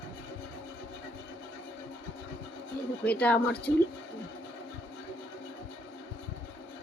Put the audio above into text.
এই দেখো, এটা আমার চুল।